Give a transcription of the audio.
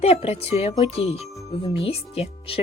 Де працює водій? В місті чи